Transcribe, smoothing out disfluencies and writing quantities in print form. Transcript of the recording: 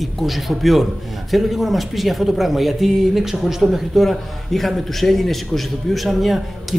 Εικοζηθοποιών. Ναι. Θέλω λίγο να μας πεις για αυτό το πράγμα, γιατί είναι ξεχωριστό. Μέχρι τώρα είχαμε τους Έλληνες εικοζηθοποιούς σαν μια